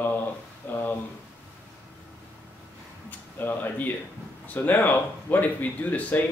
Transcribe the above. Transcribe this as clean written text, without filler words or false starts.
idea. So now, what if we do the same